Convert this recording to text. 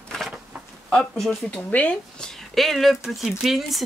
Hop, je le fais tomber. Et le petit pins.